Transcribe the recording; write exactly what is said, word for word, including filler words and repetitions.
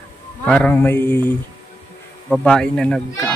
Parang may babae na nagka.